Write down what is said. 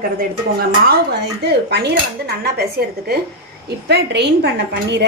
இருக்கிறத எடுத்துக்கோங்க. மாவு இது பன்னீரை வந்து நல்லா பிசையறதுக்கு இப்போ ட்ரெயின் பண்ண பன்னீரை.